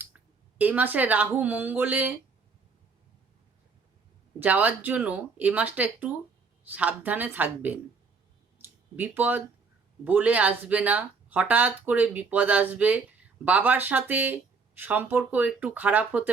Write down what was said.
এই মাসে রাহু মঙ্গলে যাওয়ার জন্য এই মাসটা একটু সাবধানে থাকবেন। বিপদ বলে আসবে না, হঠাৎ করে বিপদ আসবে। বাবার সাথে সম্পর্ক একটু খারাপ হতে।